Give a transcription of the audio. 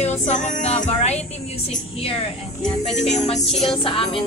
Some of the variety music here. And yan, pwede kayong mag-chill sa amin.